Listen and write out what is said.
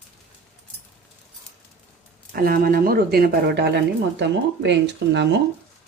అలా మనము రుద్దిన పరోటాలన్నీ మొత్తము వేయించుకుందాము.